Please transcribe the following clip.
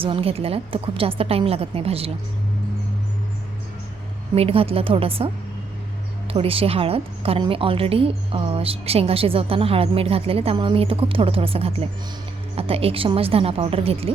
शिजवून घेतलेलं आहे, तर खूप जास्त टाईम लागत नाही भाजीला. मीठ घातलं थोडंसं, थोडीशी हळद, कारण मी ऑलरेडी शेंगा शिजवताना हळद मीठ घातलेले, त्यामुळे मी इथं खूप थोडं थोडंसं घातलं आहे. आता 1 चम्मच धना पावडर घेतली.